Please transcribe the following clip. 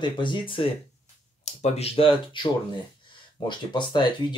Этой позиции побеждают черные. Можете поставить видео.